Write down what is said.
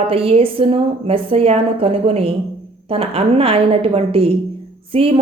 యేసును మెస్సయాను కనుగొని తన అన్న అయినటువంటి.